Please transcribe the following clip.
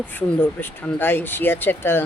খুব সুন্দর, বেশ ঠান্ডা, এসি আছে একটা।